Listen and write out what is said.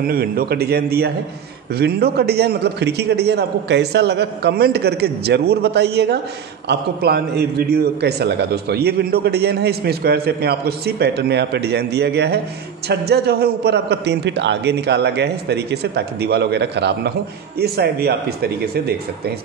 हमने विंडो का डिज़ाइन दिया है। विंडो का डिज़ाइन मतलब खिड़की का डिज़ाइन आपको कैसा लगा कमेंट करके ज़रूर बताइएगा। आपको प्लान ये वीडियो कैसा लगा दोस्तों। ये विंडो का डिज़ाइन है, इसमें स्क्वायर शेप में आपको सी पैटर्न में यहाँ पे डिज़ाइन दिया गया है। छज्जा जो है ऊपर आपका 3 फीट आगे निकाला गया है इस तरीके से, ताकि दीवार वगैरह ख़राब ना हो। इस साइड भी आप इस तरीके से देख सकते हैं।